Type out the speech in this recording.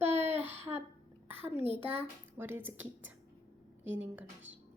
특별합니다. What is 기차 in English?